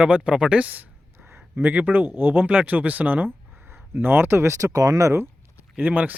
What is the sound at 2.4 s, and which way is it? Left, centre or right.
Speech, right.